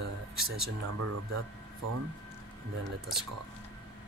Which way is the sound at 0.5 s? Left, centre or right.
Right.